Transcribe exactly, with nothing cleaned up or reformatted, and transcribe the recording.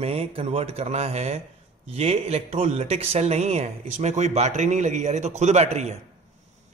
में कन्वर्ट करना है। ये इलेक्ट्रोलिटिक सेल नहीं है, इसमें कोई बैटरी नहीं लगी यार, ये तो खुद बैटरी है।